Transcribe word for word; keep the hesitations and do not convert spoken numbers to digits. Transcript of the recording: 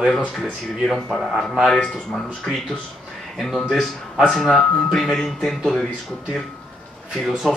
Que le sirvieron para armar estos manuscritos, en donde es, hace una, un primer intento de discutir filosóficamente.